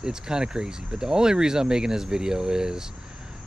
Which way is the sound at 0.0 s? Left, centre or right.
Right.